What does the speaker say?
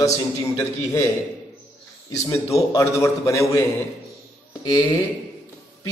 Centimetre की है। इसमें दो अर्धवृत्त बने हुए हैं, ए।